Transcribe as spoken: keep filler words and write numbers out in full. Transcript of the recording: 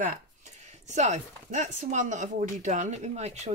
That. So that's the one that I've already done. Let me make sure.